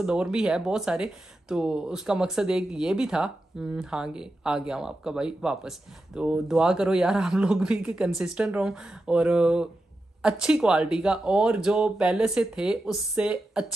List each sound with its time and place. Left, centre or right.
0.0 s speech: centre